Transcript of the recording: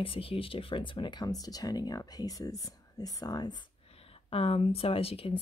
Makes a huge difference when it comes to turning out pieces this size. So as you can